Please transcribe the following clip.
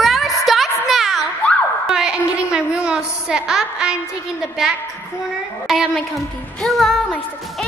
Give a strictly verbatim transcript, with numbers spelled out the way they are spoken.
Hour starts now. All right, I'm getting my room all set up. I'm taking the back corner. I have my comfy pillow, my stuffed